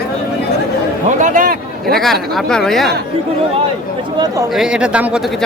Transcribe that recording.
এটা কার? আপনার ভাইয়া? এটার দাম কত কি?